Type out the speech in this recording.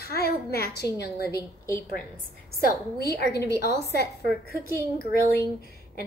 Tile matching Young Living aprons. So we are going to be all set for cooking, grilling, and